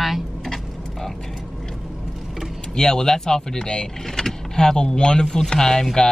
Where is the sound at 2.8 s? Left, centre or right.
Centre.